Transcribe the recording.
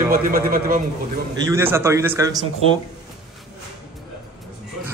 T'es mon croc. Et Younes, attends, Younes quand même son croc.